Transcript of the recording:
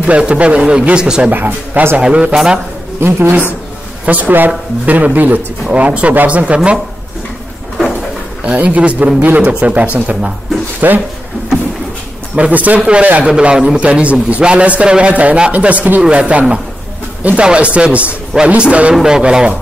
Tubada inay geeska soo baxaan, kaas waxaa loo yaqaanaa increase vascular permeability, oo aan kusoo gaabsan karno increase permeability kusoo gaabsan karnaa. Okay, marka step ku hore aan ka bilaaban iyo mechanismkiis. Waxa la iskara waxay tahay inaa intaas keliya ogaataan. Ma intaa waa steps, waa list aad lagu dhaho kala waa.